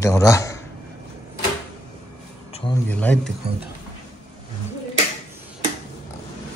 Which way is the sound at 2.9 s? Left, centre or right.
Centre.